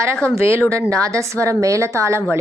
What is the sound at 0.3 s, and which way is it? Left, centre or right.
A woman's voice, right.